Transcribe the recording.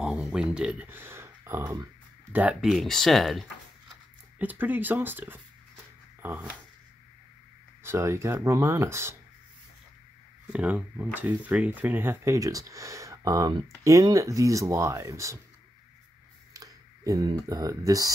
Long-winded. That being said, it's pretty exhaustive. So you got Romanus. You know, 1, 2, 3, 3.5 pages. In these lives, in this